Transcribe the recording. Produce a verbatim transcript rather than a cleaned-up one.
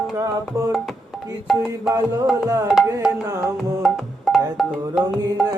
কাপড় কিছুই ভালো লাগে না মোর, এত রঙিন।